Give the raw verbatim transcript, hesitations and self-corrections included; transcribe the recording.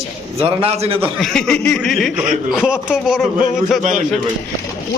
যারা না চিনে তো কত বড় কবুতর দর্শক।